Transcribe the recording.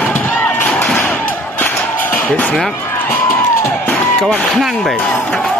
Peit sngap. Ka wan khnang beit.